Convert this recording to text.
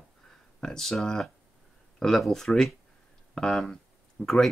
That's a level 3. Great.